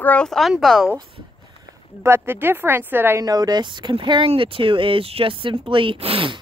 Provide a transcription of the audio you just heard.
Growth on both, but the difference that I noticed comparing the two is just simply